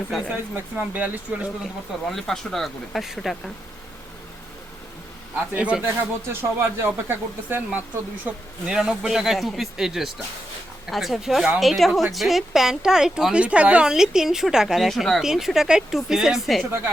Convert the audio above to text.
Free size, maximum 42-44 পর্যন্ত পড়তে পারবো, অনলি 500 টাকা করে। 500 টাকা। আচ্ছা, এবার দেখাবো হচ্ছে সবার যে অপেক্ষা করতেছেন, মাত্র 299 টাকায় টু পিস এই ড্রেসটা। আচ্ছা ভিউয়ার্স, এটা হচ্ছে প্যান্টটা, আর এই টু পিস থাকবে অনলি 300 টাকা। দেখেন, 300 টাকায় টু পিসের সেট। 300 টাকা।